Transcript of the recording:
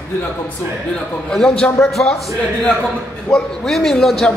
Dinner come soon. Dinner come. Lunch and breakfast? Yeah, dinner come. What do you mean lunch and